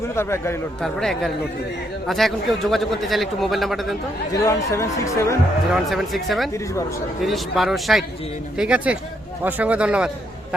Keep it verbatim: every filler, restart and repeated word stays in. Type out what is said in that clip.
তারপর এক গাড়ি লোড। তারপরে এক গাড়ি লোড নেবে। আচ্ছা, এখন কেউ যোগাযোগ করতে চাইলে একটু মোবাইল নাম্বারটা দেন তো। Zero one seven six seven zero one seven six seven তিরিশ বারো ষাট। তিরিশ বারো ষাট। ঠিক আছে, অসংখ্য ধন্যবাদ।